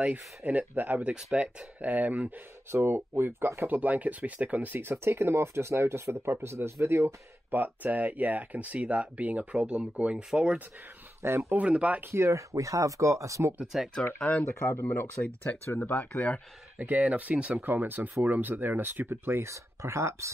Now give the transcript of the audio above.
Life in it that I would expect. So we've got a couple of blankets we stick on the seats. I've taken them off just now just for the purpose of this video, but yeah, I can see that being a problem going forward. Over in the back here, we have got a smoke detector and a carbon monoxide detector in the back there. Again, I've seen some comments on forums that they're in a stupid place. Perhaps.